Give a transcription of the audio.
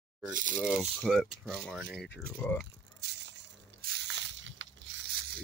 Little clip from our nature walk.